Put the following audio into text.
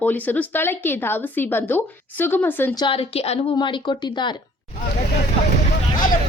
ಪೊಲೀಸರು ಸ್ಥಳಕ್ಕೆ ಧಾವಿಸಿ ಬಂದು ಸುಗಮ ಸಂಚಾರಕ್ಕೆ ಅನುವು ಮಾಡಿಕೊಟ್ಟಿದ್ದಾರೆ.